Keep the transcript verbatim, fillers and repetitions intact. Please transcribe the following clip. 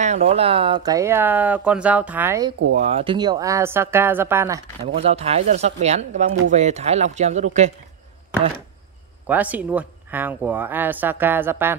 Đó là cái con dao thái của thương hiệu Asaka Japan này. Đấy, một con dao thái rất là sắc bén, các bác mua về thái lọc cho em rất ok. Đây, quá xịn luôn, hàng của Asaka Japan.